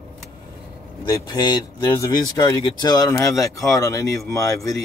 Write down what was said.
They paid. There's the Visa card. You could tell I don't have that card on any of my videos.